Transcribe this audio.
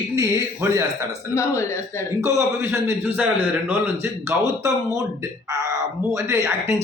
ని హోల్డ్ చేస్తాడు అసలు. హోల్డ్ చేస్తాడు. ఇంకో గొప్ప విషయం మీరు చూసారా లేదా, 2 రోజుల నుంచి గౌతమ్ అంటే యాక్టింగ్.